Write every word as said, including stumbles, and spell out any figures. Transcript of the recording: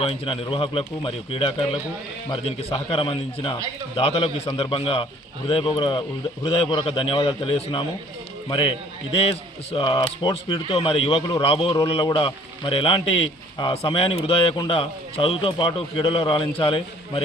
నిర్వహించిన నిర్వాహకులకు మరియు క్రీడాకారులకు, మరి దీనికి సహకారం అందించిన దాతలకు ఈ సందర్భంగా హృదయపూర్వక హృదయపూర్వక ధన్యవాదాలు తెలియజేస్తున్నాము. మరి ఇదే స్పోర్ట్స్ స్పిరిట్తో మరి యువకులు రాబో రోజుల్లో కూడా మరి ఎలాంటి సమయాన్ని వృధా చేయకుండా చదువుతో పాటు క్రీడలో రాణించాలి. మరి.